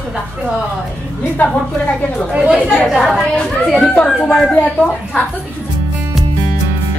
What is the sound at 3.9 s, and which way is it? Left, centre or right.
Speech, centre.